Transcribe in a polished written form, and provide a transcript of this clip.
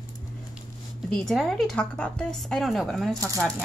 Did I already talk about this? I don't know, but I'm going to talk about it now.